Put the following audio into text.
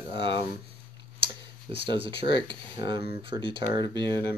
This does a trick. I'm pretty tired of being in